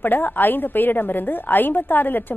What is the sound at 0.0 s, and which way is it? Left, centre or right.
A woman's voice, left.